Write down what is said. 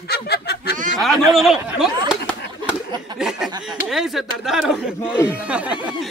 Ah, no, no, no, no. ¡Ey, se tardaron!